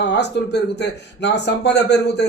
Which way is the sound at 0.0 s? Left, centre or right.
Left.